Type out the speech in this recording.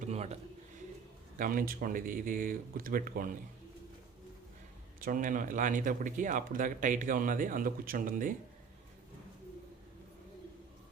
అనమాట. గమనించుకోండి, ఇది గుర్తుపెట్టుకోండి. చూడండి, నేను ఇలా అనేటప్పటికి అప్పుడు దాకా టైట్గా ఉన్నది అందులో కూర్చుంటుంది.